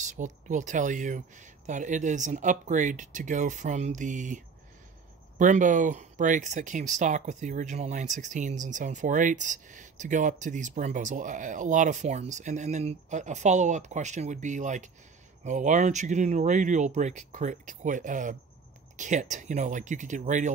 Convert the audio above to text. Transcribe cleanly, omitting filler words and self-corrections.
Will tell you that it is an upgrade to go from the Brembo brakes that came stock with the original 916s and 748s to go up to these Brembos. A lot of forms. And then a follow-up question would be like, oh, why aren't you getting a radial brake kit? You know, like you could get radial